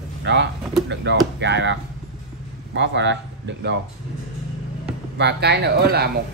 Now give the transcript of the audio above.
Đó, đựng đồ gài vào, bóp vào đây, đựng đồ. Và cái nữa là một.